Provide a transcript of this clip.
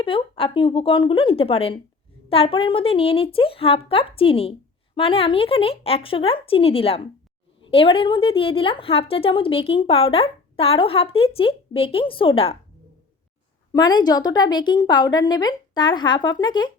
আপনি উপকরণগুলো নিতে পারেন। তারপর এর মধ্যে নিয়ে নিচ্ছি হাফ কাপ চিনি, মানে আমি এখানে 100 গ্রাম চিনি দিলাম। এবার এর মধ্যে দিয়ে দিলাম হাফ চা চামচ বেকিং পাউডার, তারও হাফ দিচ্ছি বেকিং সোডা। মানে যতটা বেকিং পাউডার নেবেন তার হাফ আপনাকে